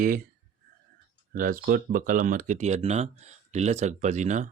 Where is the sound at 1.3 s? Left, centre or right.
Right.